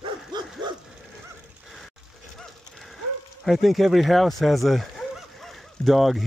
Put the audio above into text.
I think every house has a dog.